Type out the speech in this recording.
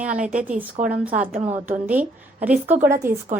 అయితే తీసుకోవడం సాధ్యమవుతుంది. రిస్క్ కూడా తీసుకోండి.